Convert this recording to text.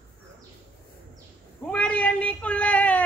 குமாரி எண்ணிக்குள்ள.